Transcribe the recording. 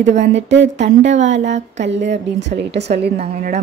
இது வந்துட்டு தண்டவாளா கல் அப்படின்னு சொல்லிட்டு சொல்லியிருந்தாங்க என்னோட.